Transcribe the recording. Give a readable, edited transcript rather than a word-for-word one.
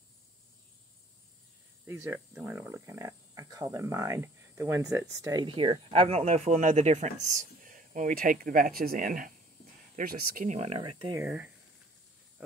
These are the ones we're looking at. I call them mine, the ones that stayed here. I don't know if we'll know the difference when we take the batches in. There's a skinny one right there.